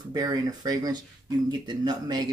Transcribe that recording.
Berry in the fragrance. You can get the nutmeg.